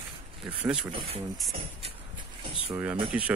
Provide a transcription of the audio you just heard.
We finished with the front, so we are making sure.